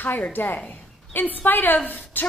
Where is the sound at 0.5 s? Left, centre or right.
Left.